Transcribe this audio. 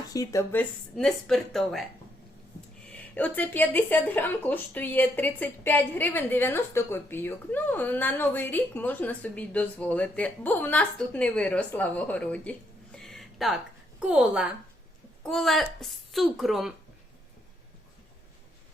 Мохіто без неспиртове. Оце 50 грам коштує 35 гривень 90 копійок. Ну, на Новий рік можна собі дозволити, бо в нас тут не виросла в огороді. Так, кола. Кола з цукром.